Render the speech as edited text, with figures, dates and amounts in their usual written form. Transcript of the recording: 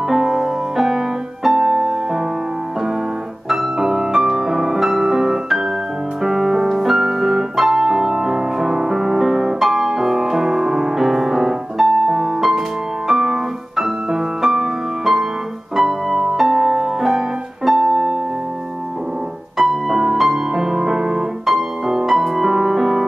(no speech)